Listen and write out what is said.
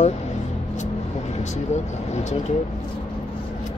Hope you can see that. That bleeds into it.